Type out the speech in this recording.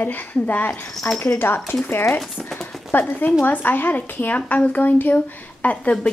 That I could adopt 2 ferrets, but the thing was, I had a camp I was going to at the